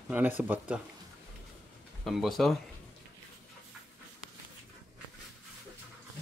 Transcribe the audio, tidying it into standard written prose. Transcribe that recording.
안에서 벗자. 안 벗어?